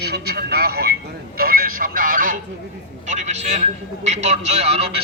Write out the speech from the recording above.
সোচ্চার না হই, তাহলে সামনে আরো পরিবেশের বিপর্যয় আরো বেশি।